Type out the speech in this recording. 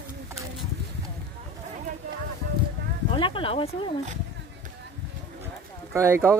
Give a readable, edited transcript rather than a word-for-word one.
Ủa lát có lộ qua suối không anh? Có đây có.